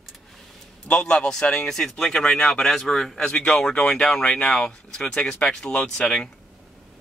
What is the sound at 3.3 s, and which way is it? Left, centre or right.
Speech, left.